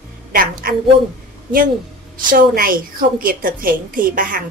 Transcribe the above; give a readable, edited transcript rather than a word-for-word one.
Đặng Anh Quân, nhưng show này không kịp thực hiện thì bà Hằng.